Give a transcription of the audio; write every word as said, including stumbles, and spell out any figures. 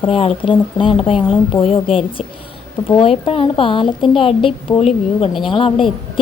കുറേ ആൾക്കാർ നിൽക്കണ കണ്ടപ്പോൾ ഞങ്ങളും പോയി നോക്കി വിചാരിച്ച്. അപ്പോൾ പോയപ്പോഴാണ് പാലത്തിന്റെ അടിപൊളി വ്യൂ കണ്ടത്. ഞങ്ങളവിടെ എത്തി.